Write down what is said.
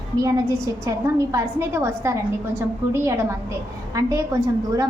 మీ energy check చేద్దాం. మీ person అయితే వస్తారండి, కొంచెం కుడి ఎడం అంతే, అంటే కొంచెం దూరం.